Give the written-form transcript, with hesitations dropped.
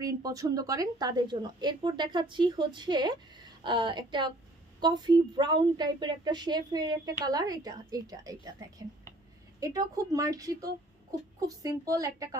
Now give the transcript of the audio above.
Print পছন্দ করেন তাদের জন্য। এরপর দেখাচ্ছি হচ্ছে একটা কফি ব্রাউন টাইপের একটা শেপের একটা কালার। এটা এটা এটা দেখেন, এটাও খুব মার্জিত, খুব খুব সিম্পল একটা।